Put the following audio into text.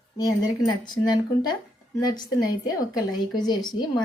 మీ అందరికీ నచ్చింది అనుకుంటా. నచ్చుతున్నైతే ఒక లైక్ చేసి.